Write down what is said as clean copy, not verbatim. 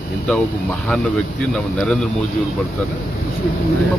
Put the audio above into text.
ಇಂಥ ಒಬ್ಬ ಮಹಾನ್ ವ್ಯಕ್ತಿ ನಮ್ಮ ನರೇಂದ್ರ ಮೋದಿಯವರು ಬರ್ತಾರೆ.